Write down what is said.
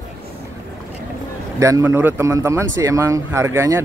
Dan menurut teman-teman sih emang harganya